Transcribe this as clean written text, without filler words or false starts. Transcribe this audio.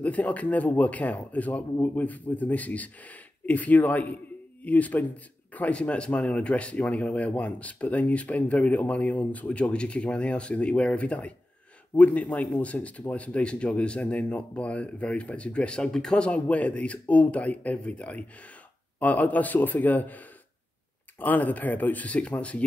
The thing I can never work out is, like with the missus, if you like, you spend crazy amounts of money on a dress that you're only going to wear once, but then you spend very little money on sort of joggers you kick around the house in that you wear every day. Wouldn't it make more sense to buy some decent joggers and then not buy a very expensive dress? So because I wear these all day, every day, I sort of figure I'll have a pair of boots for 6 months a year.